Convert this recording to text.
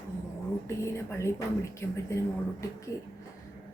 മോളൂട്ടീനെ പള്ളിയിൽ പോകാൻ വിളിക്കുമ്പോഴത്തേനും മോളൂട്ടിക്ക്.